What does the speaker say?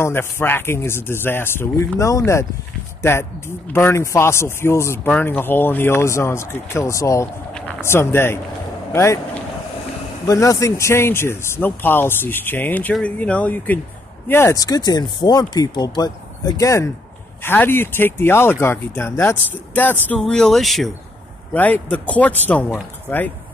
That fracking is a disaster. We've known that burning fossil fuels is burning a hole in the ozone, could kill us all someday, right? But nothing changes. No policies change. You know, you can, yeah, it's good to inform people, but again, how do you take the oligarchy down? That's the real issue, right? The courts don't work, right?